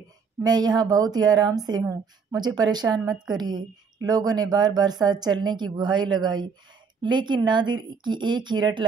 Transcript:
मैं यहाँ बहुत ही आराम से हूँ, मुझे परेशान मत करिए। लोगों ने बार बार साथ चलने की गुहाई लगाई, लेकिन नादिर की एक ही रट।